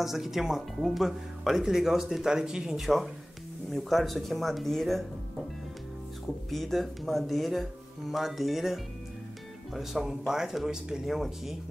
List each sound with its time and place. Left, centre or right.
0.0 s speech: centre
3.7 s speech: centre
6.5 s speech: centre